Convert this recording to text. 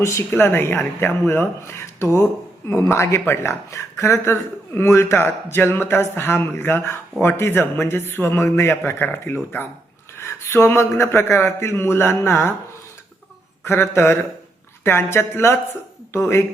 शिकला नाही आणि त्यामुळं तो मागे पडला. खरं तर मूळतः जन्मताच हा मुलगा ऑटिझम म्हणजे स्वमग्न या प्रकारातील होता. स्वमग्न प्रकारातील मुलांना खरं तर त्यांच्यातलाच तो एक.